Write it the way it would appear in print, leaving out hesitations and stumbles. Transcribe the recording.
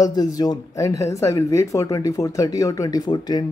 This zone, and hence I will wait for 2430 or 2410.